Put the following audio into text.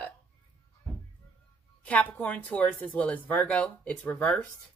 Capricorn, Taurus, as well as Virgo. It's reversed.